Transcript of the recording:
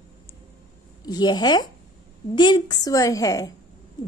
यह दीर्घ स्वर है।